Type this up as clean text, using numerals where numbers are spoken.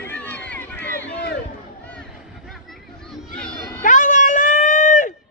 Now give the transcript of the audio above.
Go, Ollie!